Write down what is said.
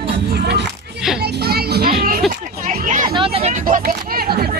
No.